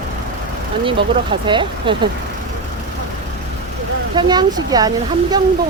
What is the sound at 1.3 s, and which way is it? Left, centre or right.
Speech, right.